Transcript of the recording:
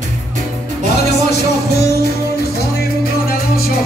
بله ما شاپور خانه بکران.